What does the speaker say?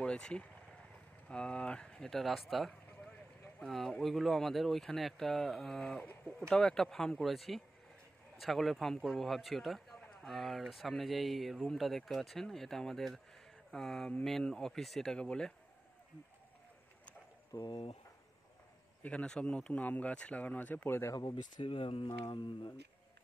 করেছি। আর এটা রাস্তা, ওইগুলো আমাদের ওইখানে একটা, ওটাও একটা ফার্ম করেছি, ছাগলের ফার্ম করব ভাবছি ওটা। আর সামনে যেই রুমটা দেখতে পাচ্ছেন এটা আমাদের মেন অফিস যেটাকে বলে। তো এখানে সব নতুন আম গাছ লাগানো আছে, পরে দেখাবো।